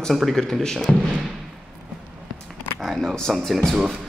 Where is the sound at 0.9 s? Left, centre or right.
Left.